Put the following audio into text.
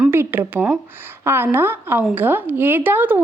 நம்பிட்டுருப்போம். ஆனால் அவங்க ஏதாவது.